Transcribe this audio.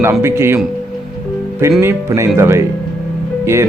நம்பிக்கையும் பின்னி பிணைந்தவை.